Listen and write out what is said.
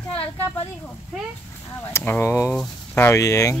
Echar al capa, dijo. Sí. Ah, bueno. Oh, está bien.